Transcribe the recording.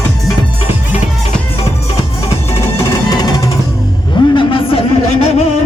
ನಮ್ಮ ಸಂಗಣವೋ.